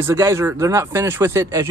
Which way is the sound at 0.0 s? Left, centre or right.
Centre.